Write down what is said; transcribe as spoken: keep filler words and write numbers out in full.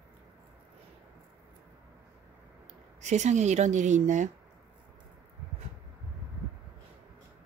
세상에 이런 일이 있나요?